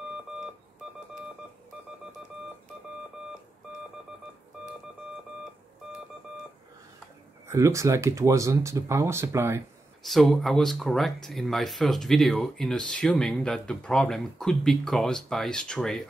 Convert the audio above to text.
It looks like it wasn't the power supply. So I was correct in my first video in assuming that the problem could be caused by stray